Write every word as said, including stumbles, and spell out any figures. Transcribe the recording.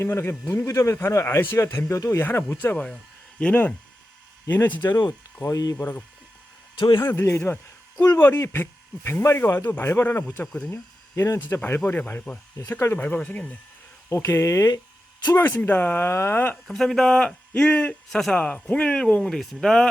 아니면 그냥 문구점에서 파는 알씨가 덤벼도 얘 하나 못 잡아요. 얘는 얘는 진짜로 거의 뭐랄까, 저희 항상 늘 얘기지만 꿀벌이 백, 백 마리가 와도 말벌 하나 못 잡거든요. 얘는 진짜 말벌이야, 말벌. 얘 색깔도 말벌가 생겼네. 오케이, 추가하겠습니다. 감사합니다. 일사사 공일공 되겠습니다.